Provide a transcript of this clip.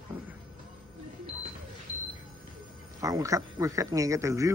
Đó, quý khách nghe cái từ ríu.